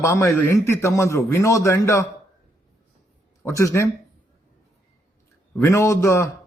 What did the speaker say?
ಬಾಮ ಇದು ಹೆಂಡತಿ ತಮ್ಮಂದ್ರು Vinod and what's his name, Vinod.